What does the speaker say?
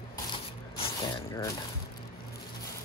Standard.